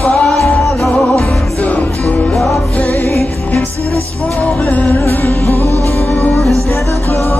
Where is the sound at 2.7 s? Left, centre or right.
Left.